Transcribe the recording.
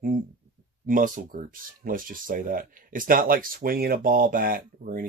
muscle groups. Let's just say that. It's not like swinging a ball bat or anything.